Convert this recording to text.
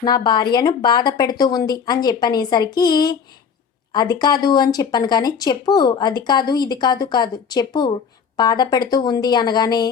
నా భార్యను బాధ పెడుతూ ఉంది అని చెప్పనేసరికి అది కాదు అని చెప్పాను కానీ చెప్పు, అది కాదు ఇది కాదు కాదు చెప్పు, బాధ పెడుతూ ఉంది అనగానే.